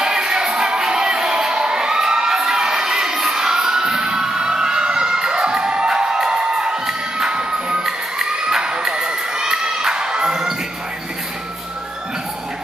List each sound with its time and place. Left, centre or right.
0.0 s music: centre
7.8 s children shouting: centre